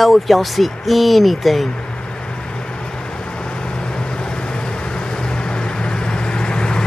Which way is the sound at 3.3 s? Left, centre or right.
Left.